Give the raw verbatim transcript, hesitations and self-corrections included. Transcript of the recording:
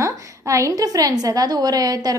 Interference, அதாவது ஒருத்தர்.